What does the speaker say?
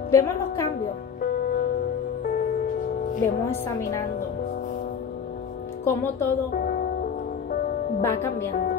Vemos los cambios. Vemos examinando cómo todo va cambiando.